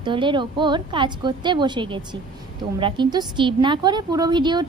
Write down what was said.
বোতলের ওপর কাজ করতে বসে গেছি। তোমরা কিন্তু স্কিপ না করে পুরো ভিডিও।